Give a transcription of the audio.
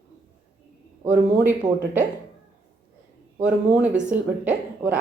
ஒரு மூடி போட்டுட்டு ஒரு 3 விசில் விட்டு ஒரு